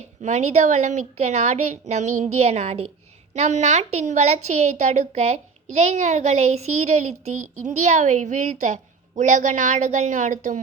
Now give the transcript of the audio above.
மனித வளம் மிக்க நாடு நம் இந்திய நாடு. நம் நாட்டின் வளர்ச்சியை தடுக்க, இளைஞர்களை சீரழித்து இந்தியாவை வீழ்த்த உலக நாடுகள் நடத்தும்.